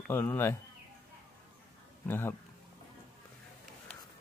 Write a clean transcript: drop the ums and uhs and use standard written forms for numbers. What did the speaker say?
นั่นเลย นะครับ